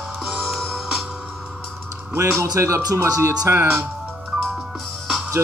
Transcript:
We ain't gonna take up too much of your time.